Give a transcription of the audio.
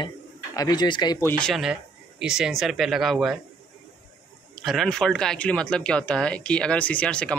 अभी जो इसका ये पोजीशन है इस सेंसर पे लगा हुआ है। रन फॉल्ट का एक्चुअली मतलब क्या होता है कि अगर CCR से।